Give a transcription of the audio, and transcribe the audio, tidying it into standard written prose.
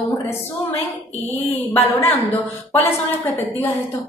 Un resumen y valorando cuáles son las perspectivas de estos